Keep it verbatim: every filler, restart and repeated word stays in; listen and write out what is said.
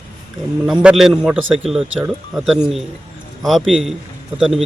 Number లేని motor సైకిల్లో వచ్చాడు. అతన్ని ఆపి అతన్ని.